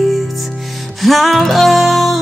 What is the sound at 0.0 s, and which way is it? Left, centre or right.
Music, centre.